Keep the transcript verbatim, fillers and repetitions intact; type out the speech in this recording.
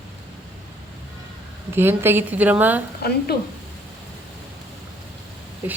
ಇದೇನು ತೆಗಿತಿದ್ದೀರಮ್ಮ? ಅಂಟು.